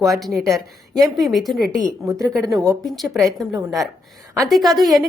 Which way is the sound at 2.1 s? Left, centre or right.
Right.